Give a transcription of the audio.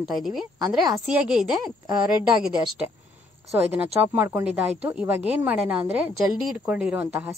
ಇದ್ದೀವಿ. ಅಂದರೆ ಹಸಿಯಾಗೆ ಇದೆ, ರೆಡ್ ಆಗಿದೆ ಅಷ್ಟೇ. ಸೊ ಇದನ್ನು ಚಾಪ್ ಮಾಡ್ಕೊಂಡಿದ್ದಾಯಿತು. ಇವಾಗ ಏನು ಮಾಡೋಣ ಅಂದರೆ ಜಲ್ದಿ ಇಟ್ಕೊಂಡಿರುವಂತಹ